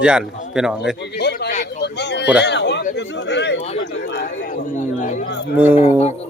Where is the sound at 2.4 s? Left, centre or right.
Left.